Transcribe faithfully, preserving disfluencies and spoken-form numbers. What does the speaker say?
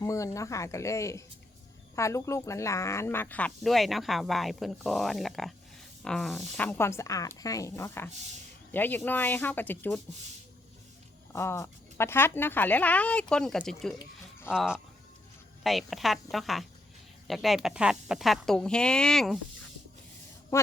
มื่นเนาะค่ะก็เลย พาลูกๆหลานๆมาขัดด้วยเนาะค่ะไหว้เพิ่นก่อนแล้วก็ อ่าทำความสะอาดให้เนาะค่ะ เดี๋ยวอีกหน่อยเฮาก็จะจุด เอ่อประทัดนะคะหลายๆคนก็จะจุดเอ่อ ได้ประทัดเนาะค่ะ อยากได้ประทัดประทัดตุงแห้ง